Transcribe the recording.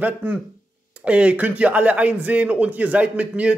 Wetten könnt ihr alle einsehen und ihr seid mit mir.